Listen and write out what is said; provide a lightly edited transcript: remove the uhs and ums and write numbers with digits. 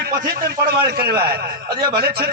પછી તમે પડવાળ કરવાય. અરે ભલે.